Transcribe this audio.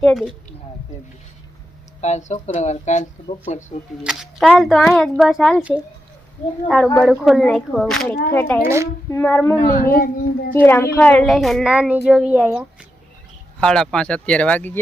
તે દી. હા, તે દી. કાલ શુક્રવાર, કાલ તો બપોર છૂટી જાય. કાલ તો અહીંયા જ બસ હાલશે. તારું બડું ખોલ નાખ્યું, હવે ઘડીક ફેટાઈ લઈ. મારા મમ્મીની જીરામ ખડ લે છે, નાની જોવી આયા. 5:30 અત્યારે વાગી ગયા.